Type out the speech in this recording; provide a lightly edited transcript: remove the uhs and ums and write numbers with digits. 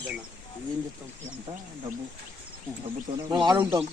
ఏం చెప్తాం? అంతా డబ్బుతోనే. మనం ఆడుంటాం.